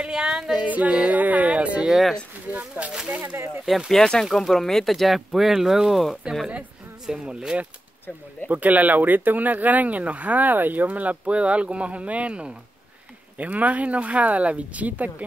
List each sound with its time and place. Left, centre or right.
0.0 s female singing: centre
0.7 s music: right
1.9 s speech: centre
3.1 s speech: right
3.6 s speech: centre
7.1 s speech: centre
8.5 s speech: right